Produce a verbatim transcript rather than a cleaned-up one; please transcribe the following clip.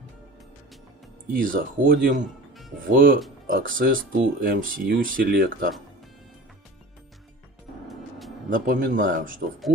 И заходим в Access to M C U Selector. Напоминаю, что в